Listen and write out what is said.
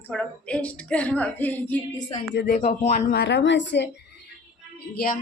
થોડોક ટેસ્ટ કરવા બેસી ગઈ હતી. સંજુ દેખો, ફોનમાં રમે છે ગેમ.